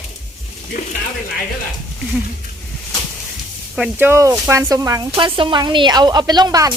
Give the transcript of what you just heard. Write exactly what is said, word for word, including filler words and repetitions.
ยึดสาวได้หลายเท่าไหร่ คนโจ้ควานสมหวังควานสมหวังนี่เอาเอาไปโรงพยาบาล